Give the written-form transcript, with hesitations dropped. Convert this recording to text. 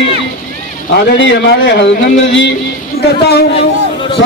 आदरणीय हमारे हरनंद जी। करता हूँ।